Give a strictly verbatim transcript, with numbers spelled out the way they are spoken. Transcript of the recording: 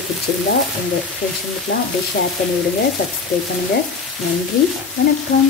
பிடிச்சிருந்தா உங்கள் ஃப்ரெண்ட்ஸுங்களுக்கெலாம் அப்படியே ஷேர் பண்ணி விடுங்க, சப்ஸ்கிரைப் பண்ணுங்கள். நன்றி, வணக்கம்.